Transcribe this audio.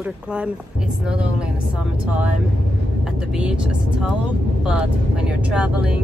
Climate. It's not only in the summertime at the beach as a towel, but when you're traveling.